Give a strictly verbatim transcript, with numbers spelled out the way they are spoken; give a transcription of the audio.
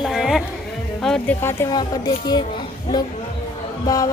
है और दिखाते हैं वहाँ पर। देखिए लोग बाबा।